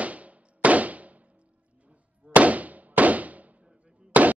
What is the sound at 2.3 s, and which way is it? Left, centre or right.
Firecracker, right.